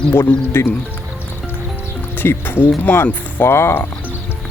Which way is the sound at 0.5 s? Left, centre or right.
Left.